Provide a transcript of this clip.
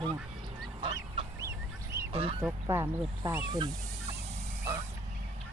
พี่น้อง ฝนตกฟ้ามืดฟ้าครึ้ม